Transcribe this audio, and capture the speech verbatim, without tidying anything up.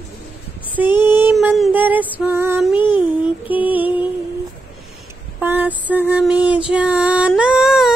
सीमंधर स्वामी के पास हमें जाना।